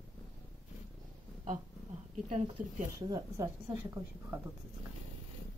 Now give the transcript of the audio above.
O, i ten, który pierwszy, zobacz, jak on się pcha do cycka.